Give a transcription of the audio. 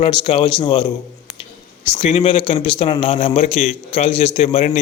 Plots కావాల్సిన వారు screen మీద కనిపిస్తున్న నా నెంబర్కి కాల్ చేస్తే మరిన్ని.